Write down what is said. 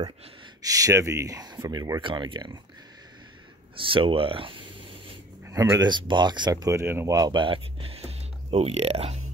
Chevy for me to work on again. So, remember this box I put in a while back? Oh yeah.